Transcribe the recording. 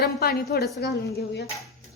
गरम पाणी थोडंसं घालून घेऊया.